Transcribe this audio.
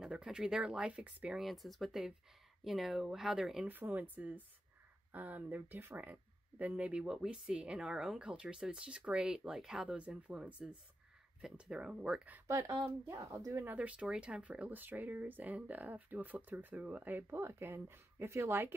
Another country, their life experiences, what they've, you know, how their influences, they're different than maybe what we see in our own culture. So it's just great, like how those influences fit into their own work. But yeah, I'll do another story time for illustrators and do a flip through a book. And if you like